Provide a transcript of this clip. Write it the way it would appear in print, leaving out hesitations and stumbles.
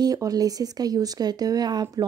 और लेसेस का यूज़ करते हुए आप।